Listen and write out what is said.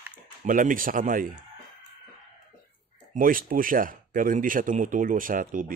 Malamig sa kamay. Moist po siya pero hindi siya tumutulo sa tubig.